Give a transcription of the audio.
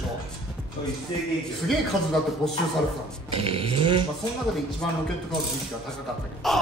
すげえ数だって没収されてたの。まあその中で一番ロケットカードの意識が高かったけど。